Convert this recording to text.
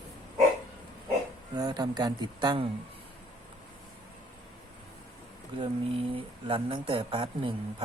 แล้วทำการติดตั้ง ก็จะมี run ตั้งแต่ part 1